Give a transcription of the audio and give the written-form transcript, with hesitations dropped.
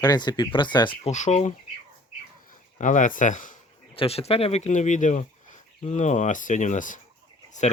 Принципі, процес пішов. Але це в четвер я викину відео. Ну, а сьогодні у нас.